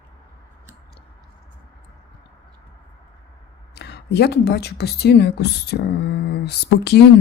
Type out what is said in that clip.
Я тут бачу постійно якусь спокійну.